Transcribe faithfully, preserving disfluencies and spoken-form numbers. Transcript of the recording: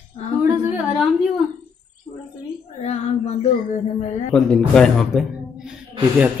थोड़ा सा भी आराम नहीं हुआ, थोड़ा सा भी। अरे आँख बंद हो गए थे मेरे। दिन का यहाँ पे देखिए।